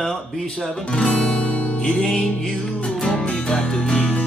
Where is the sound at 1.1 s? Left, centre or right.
Left.